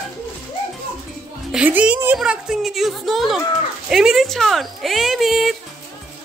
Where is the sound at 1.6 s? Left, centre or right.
Centre.